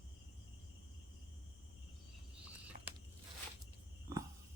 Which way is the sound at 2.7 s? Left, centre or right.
Right.